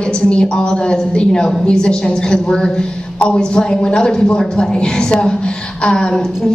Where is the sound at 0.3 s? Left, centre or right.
Centre.